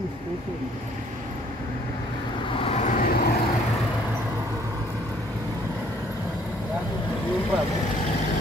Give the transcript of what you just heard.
Station. Nyumbamo.